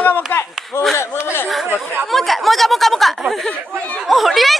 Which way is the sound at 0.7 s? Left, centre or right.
Left.